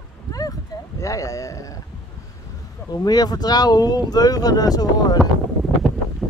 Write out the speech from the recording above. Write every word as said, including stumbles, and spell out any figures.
Ondeugend, hè? Ja, ja, ja, ja. Hoe meer vertrouwen, hoe ondeugender ze worden.